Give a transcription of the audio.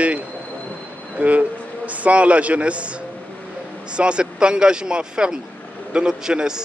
Que sans la jeunesse, sans cet engagement ferme de notre jeunesse,